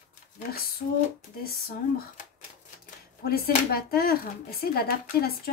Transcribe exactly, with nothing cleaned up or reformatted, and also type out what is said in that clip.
Verseau, décembre. Pour les célibataires, essayez d'adapter la situation.